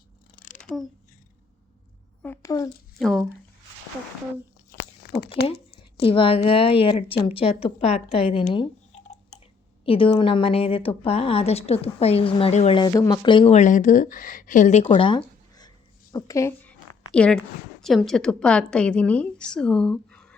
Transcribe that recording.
ಓ okay, ಇವಾಗ 2 ಚಮಚ ತುಪ್ಪ ಹಾಕ್ತಾಯಿದ್ದೀನಿ. ಇದು ನಮ್ಮ ಮನೆಯದೇ ತುಪ್ಪ. ಆದಷ್ಟು ತುಪ್ಪ ಯೂಸ್ ಮಾಡಿ ಒಳ್ಳೆಯದು, ಮಕ್ಕಳಿಗೂ ಒಳ್ಳೆಯದು, ಹೆಲ್ದಿ ಕೂಡ. ಓಕೆ, 2 ಚಮಚ ತುಪ್ಪ ಹಾಕ್ತಾಯಿದ್ದೀನಿ. ಸೊ.